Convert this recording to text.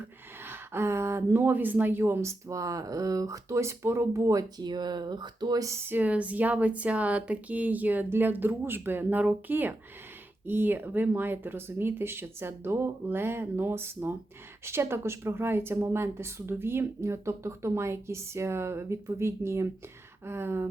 Нові знайомства, хтось по роботі, хтось з'явиться такий для дружби на роки. І ви маєте розуміти, що це доленосно. Ще також програються моменти судові, тобто, хто має якісь відповідні.